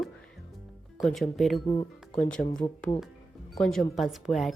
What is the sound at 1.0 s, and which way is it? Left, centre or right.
Speech, centre.